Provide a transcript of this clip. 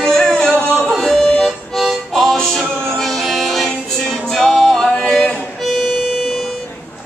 Live, or should we living to die?